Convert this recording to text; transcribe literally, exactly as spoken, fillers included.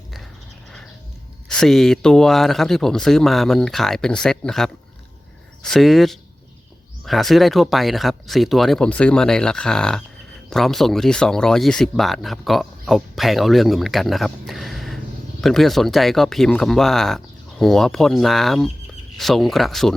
สี่ตัวนะครับที่ผมซื้อมามันขายเป็นเซตนะครับ ซื้อ หาซื้อได้ทั่วไปนะครับสี่ตัวนี้ผมซื้อมาในราคาพร้อมส่งอยู่ที่สองร้อยยี่สิบ บาทนะครับ ก็เอาแพงเอาเรื่องอยู่เหมือนกันนะครับ เพื่อนๆสนใจก็พิมพ์คำว่า หัวพ่นน้ำ ทรงกระสุน